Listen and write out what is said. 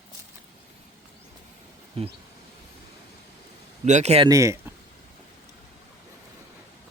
เหลือแค่นี้